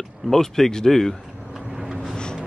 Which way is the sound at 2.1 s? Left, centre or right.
Centre.